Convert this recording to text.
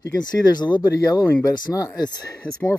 You can see there's a little bit of yellowing, but it's not, it's more